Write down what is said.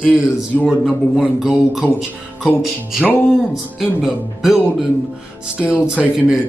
Is your number one goal coach, Coach Jonez, in the building, still taking it